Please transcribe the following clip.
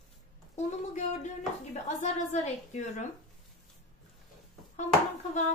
Unumu gördüğünüz gibi azar azar ekliyorum. Hamurun kıvamı